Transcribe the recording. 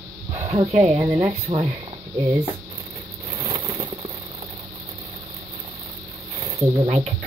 Okay, and the next one is, do you like